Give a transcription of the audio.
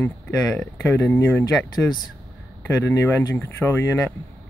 Code in new injectors, code a new engine control unit.